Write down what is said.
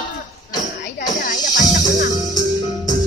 Aida, Aida, Aida pantang tengah.